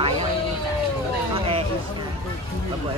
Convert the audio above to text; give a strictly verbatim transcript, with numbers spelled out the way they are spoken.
Có Air Asia.